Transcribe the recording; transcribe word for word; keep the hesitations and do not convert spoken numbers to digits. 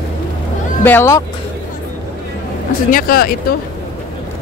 Belok. Maksudnya ke itu.